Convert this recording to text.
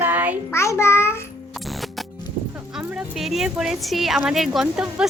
Bye. Bye bye. তো আমরা বেরিয়ে পড়েছি আমাদের গন্তব্য।